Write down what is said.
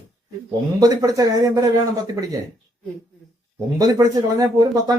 ഒമ്പതിൽ പഠിച്ച കാര്യം വരെ വേണം പത്തിൽ പഠിക്കാൻ. ഒമ്പതിൽ പഠിച്ച് കളഞ്ഞാൽ പോലും 10-ാം.